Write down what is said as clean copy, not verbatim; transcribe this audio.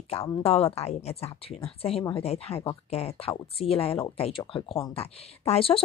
咁多個大型嘅集團啊，即係希望佢哋喺泰國嘅投資咧一路繼續去擴大。但係相信。